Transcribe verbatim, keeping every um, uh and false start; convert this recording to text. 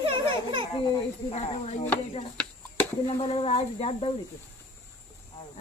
इसकी बात है, तीन नंबर आज जात दौड़ के।